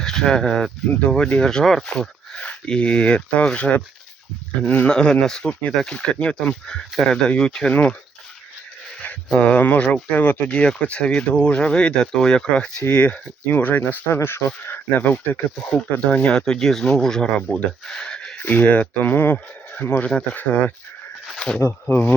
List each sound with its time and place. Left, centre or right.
0.0 s speech: centre
7.7 s speech: left
9.4 s speech: left
12.9 s speech: left
14.1 s speech: left
15.7 s speech: left
16.3 s speech: centre
18.3 s speech: left
21.3 s a sound: centre
21.8 s speech: left